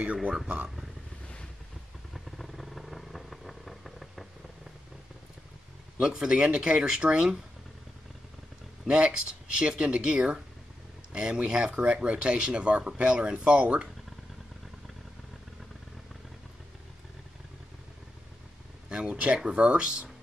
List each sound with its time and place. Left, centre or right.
0.0 s speech: right
2.1 s vehicle: centre
5.9 s speech: centre
8.8 s speech: centre
18.9 s a sound: right
19.3 s speech: centre